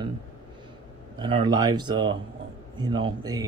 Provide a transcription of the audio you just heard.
And our lives, you know, a